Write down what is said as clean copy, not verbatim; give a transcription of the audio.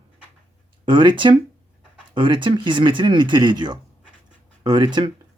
Öğretim hizmetinin niteliği diyor. Öğretim.